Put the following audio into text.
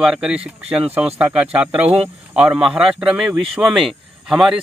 वारकरी शिक्षण संस्था का छात्र हूँ और महाराष्ट्र में, विश्व में हमारी।